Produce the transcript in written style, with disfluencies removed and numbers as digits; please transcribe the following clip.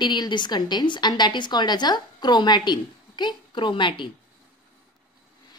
Material this contains, and that is called as a chromatin. Okay, chromatin.